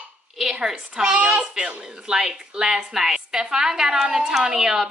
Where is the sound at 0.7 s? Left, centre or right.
Centre.